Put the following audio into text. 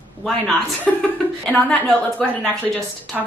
Why not? And on that note, let's go ahead and actually just talk